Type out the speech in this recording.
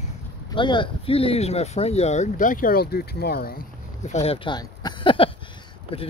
I got a few leaves in my front yard. The backyard I'll do tomorrow if I have time. But today